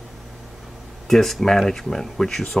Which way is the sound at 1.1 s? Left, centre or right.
Centre.